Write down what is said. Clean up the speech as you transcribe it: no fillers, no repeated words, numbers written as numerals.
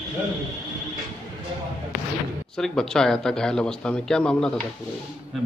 Sir, एक बच्चा आया था घायल अवस्था में, क्या मामला था सर पूरा?